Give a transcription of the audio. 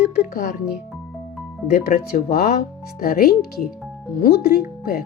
Пекарні, де працював старенький мудрий пекар.